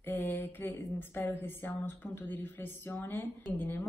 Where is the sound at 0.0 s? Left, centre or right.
Left.